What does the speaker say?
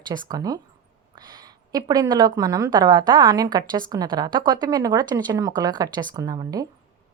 చేసుకొని ఇప్పుడు ఇందులోకి మనం తర్వాత ఆనియన్ కట్ చేసుకున్న తర్వాత కొత్తిమీరని కూడా చిన్న చిన్న ముక్కలుగా కట్ చేసుకుందామండి.